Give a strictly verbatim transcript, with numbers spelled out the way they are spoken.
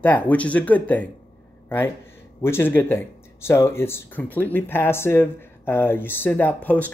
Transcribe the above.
That, which is a good thing, right? Which is a good thing. So it's completely passive. Uh, you send out postcards.